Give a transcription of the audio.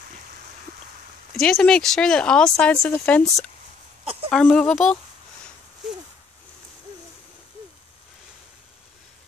Do you have to make sure that all sides of the fence are movable?